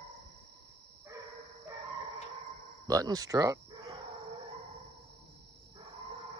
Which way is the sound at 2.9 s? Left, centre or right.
Centre.